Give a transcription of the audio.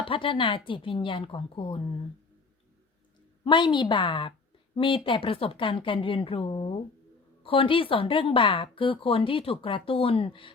พัฒนาจิตวิญญาณของคุณ ไม่มีบาป มีแต่ประสบการณ์การเรียนรู้ คนที่สอนเรื่องบาปคือคนที่ถูกกระตุ้น